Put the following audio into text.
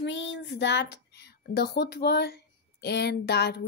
Means that the khutbah and that